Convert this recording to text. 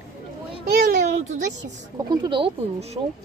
Наверное, он туда сейчас. Как он туда, оп, и ушел.